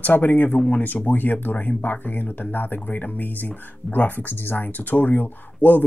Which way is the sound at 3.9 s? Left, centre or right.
Left.